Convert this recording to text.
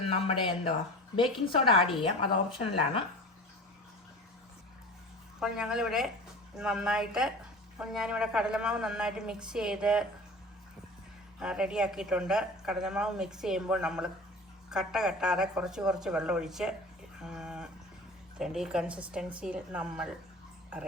നമ്മുടെ baking soda add ചെയ്യാം, അത് ഓപ്ഷണലാണ്. അപ്പോൾ ഞാനിവിടെ കടലമാവ് നന്നായിട്ട് മിക്സ് ചെയ്ത് റെഡിയാക്കിയിട്ടുണ്ട്. കടലമാവ് മിക്സ് ചെയ്യുമ്പോൾ നമ്മൾ കട്ട കെട്ടാതെ കുറച്ച് കുറച്ച് വെള്ളമൊഴിച്ച് ഈ കൺസിസ്റ്റൻസിയിൽ നമ്മൾ.